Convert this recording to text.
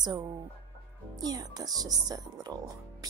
So yeah, that's just a little